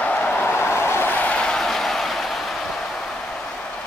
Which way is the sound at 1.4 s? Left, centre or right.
Centre.